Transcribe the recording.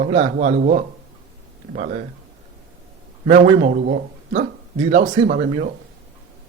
ဟုတ်လားဟိုဟာလို့ပေါ့ဘာလဲမန်ဝင်းမောင်လို့ပေါ့နော်ဒီလောက်စိမ့်ပါပဲမင်းတို့။